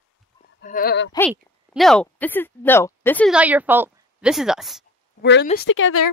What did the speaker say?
Hey, no, this is not your fault. This is us. We're in this together.